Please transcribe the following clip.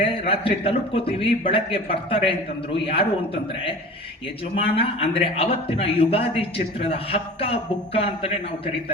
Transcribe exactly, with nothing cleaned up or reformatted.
ರಾತ್ರಿ ತಲುಪ್ಕೋತೀವಿ, ಬೆಳಗ್ಗೆ ಬರ್ತಾರೆ ಅಂತಂದ್ರು. ಯಾರು ಅಂತಂದ್ರೆ ಯಜಮಾನ, ಅಂದ್ರೆ ಅವತ್ತಿನ ಯುಗಾದಿ ಚಿತ್ರದ ಹಕ್ಕ ಬುಕ್ಕ ಅಂತಾನೆ ನಾವು ಕರೀತಾ.